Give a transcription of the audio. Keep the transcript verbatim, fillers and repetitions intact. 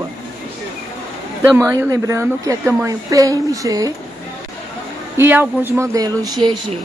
Tamanho, lembrando que é tamanho P M G e alguns modelos G G.